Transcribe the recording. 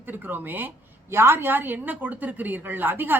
இருக்கிறோமே, யார் யார் என்ன கொடுத்திருக்கிறீர்கள், அதிக.